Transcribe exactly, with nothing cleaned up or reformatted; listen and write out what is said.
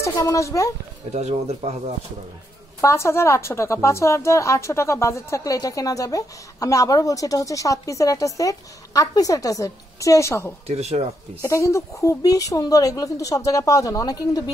কেমন আসবে? এটা আসবে আমাদের পাঁচ হাজার আটশো টাকা। পাঁচ হাজার আটশো টাকা। পাঁচ হাজার আটশো টাকা বাজেট থাকলে এটা কেনা যাবে। আমি আবারও বলছি, এটা হচ্ছে সাত পিসের একটা সেট, আট পিসের একটা সেট, ট্রে সহ। ট্রে সহ আট পিস। এটা কিন্তু খুবই সুন্দর, এগুলো কিন্তু সব জায়গায় পাওয়া যায় না। অনেকে কিন্তু।